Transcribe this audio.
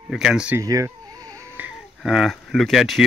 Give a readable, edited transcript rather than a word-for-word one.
You can see here, look at here.